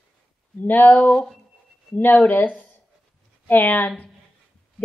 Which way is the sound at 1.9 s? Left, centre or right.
Left.